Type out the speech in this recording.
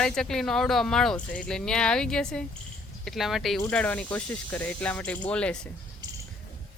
કાળી ચકલીનો આવડો માળો છે, એટલે ન્યાય આવી ગયા છે, એટલા માટે એ ઉડાડવાની કોશિશ કરે, એટલા માટે બોલે છે.